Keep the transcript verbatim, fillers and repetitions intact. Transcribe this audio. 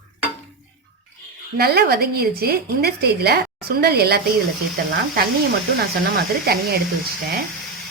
நல்லா வதங்கிருச்சு. இந்த ஸ்டேஜில் சுண்டல் எல்லாத்தையும் இதில் சேர்த்துடலாம். தண்ணியை மட்டும் நான் சொன்ன மாதிரி தனியாக எடுத்து வச்சுட்டேன்.